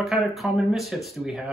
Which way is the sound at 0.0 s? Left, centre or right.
Centre.